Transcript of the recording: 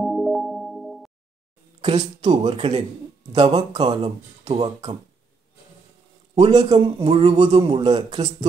கிறிஸ்துவர்களின் தவக்காலம் துவக்கம். உலகம் முழுவதும் உள்ள கிறிஸ்துவ.